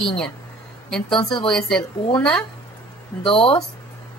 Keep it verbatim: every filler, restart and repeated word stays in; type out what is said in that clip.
Piña. Entonces voy a hacer una, dos,